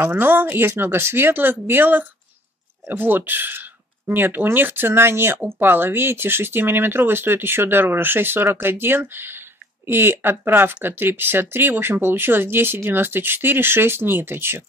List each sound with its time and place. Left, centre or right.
0.0 s speech: right